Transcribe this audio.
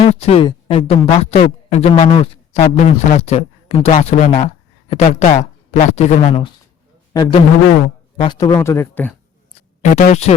হচ্ছে একদম বাস্তব একজন মানুষ সাবমেরিন চালাচ্ছে, কিন্তু আসলে না, এটা একটা প্লাস্টিকের মানুষ, একদম হুবহু বাস্তবের মতো দেখতে। এটা হচ্ছে।